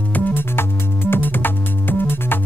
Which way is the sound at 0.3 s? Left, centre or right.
Left.